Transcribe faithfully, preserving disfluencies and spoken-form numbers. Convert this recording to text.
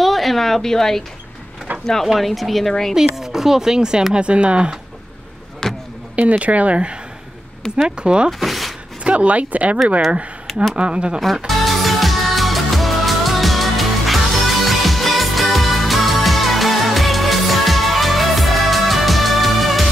And I'll be like not wanting to be in the rain. These cool things Sam has in the in the trailer. Isn't that cool? It's got lights everywhere. Oh, that one doesn't work.